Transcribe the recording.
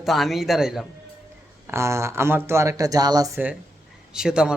তো আমিই দাঁড়াইলাম, আমার তো আর একটা জাল আছে, সে তো আমার।